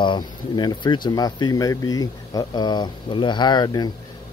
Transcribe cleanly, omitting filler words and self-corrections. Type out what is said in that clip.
And in the future, my fee may be a little higher than